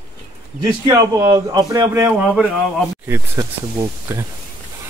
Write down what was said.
जिसके आप अपने अपने वहां पर खेत से ऐसे बोकते हैं।